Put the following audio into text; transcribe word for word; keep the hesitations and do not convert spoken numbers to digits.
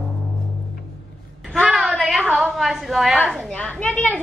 Hello，大家好，我係雪內啊。我係純也。呢點解你？